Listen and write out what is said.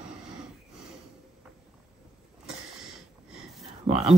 Right, I'm